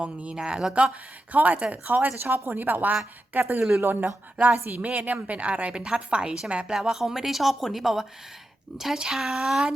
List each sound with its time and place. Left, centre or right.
0.0 s speech: right
1.3 s a woman's voice: right
6.7 s speech: centre